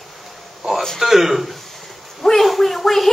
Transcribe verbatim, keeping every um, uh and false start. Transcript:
Oh, dude. We, we, we.